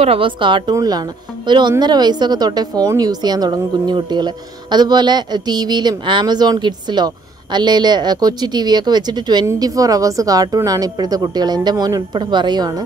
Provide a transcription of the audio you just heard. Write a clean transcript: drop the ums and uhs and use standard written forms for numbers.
Hours കാർട്ടൂണിലാണ്. ഒരു 1.5 വയസ്സൊക്കെ തൊട്ടേ ഫോൺ യൂസ് ചെയ്യാൻ തുടങ്ങും കുഞ്ഞു കുട്ടികൾ. അതുപോലെ TV-യിലും ആമസോൺ കിഡ്സിലോ അല്ലെങ്കിൽ കൊച്ചു TV ഒക്കെ വെച്ചിട്ട് 24 അവേഴ്സ് കാർട്ടൂണാണ് ഇപ്പോഴത്തെ കുട്ടികൾ. എന്റെ മോൻ ഉൾപ്പെടെ പറയുവാണ്.